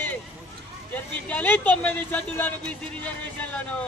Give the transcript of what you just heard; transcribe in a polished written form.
జరిపించాలి 9 షెడ్యూళ్లను బీసీ రిజర్వేషన్లను.